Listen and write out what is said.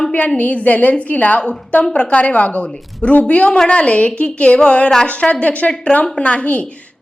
यांनी झेलेन्स्कीला उत्तम प्रकारे वागवले. रुबिओ म्हणाले की केवळ राष्ट्राध्यक्ष ट्रम्प नाही.